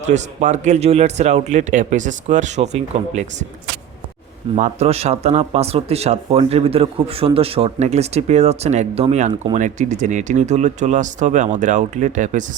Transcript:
Sparkle জুয়েলার্সের outlet FS square shopping কমপ্লেক্সে। মাত্র 7 আনা 5 রত্তি 7 পয়েন্টের ভিতরে খুব সুন্দর শর্ট নেকলেসটি পেয়ে যাচ্ছেন, একদমই আনকমন একটি ডিজাইন। এটি নিতে হলে চলে আসতে হবে আমাদের আউটলেট এফএস।